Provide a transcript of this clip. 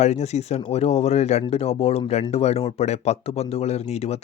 കഴിഞ്ഞ സീസൺ ഒരു ഓവറിൽ 2 നോബോളും 2 വൈഡും ഉൾപ്പെടെ 10 പന്തുകളെറിഞ്ഞ്.